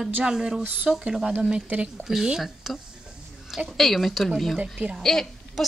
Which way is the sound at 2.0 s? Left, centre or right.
Centre.